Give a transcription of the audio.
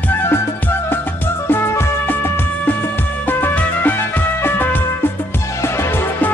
(no speech)